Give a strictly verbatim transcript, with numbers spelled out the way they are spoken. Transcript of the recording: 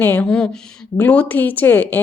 હું ગ્લુથી છે.